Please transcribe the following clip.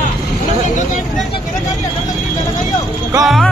कहाँ?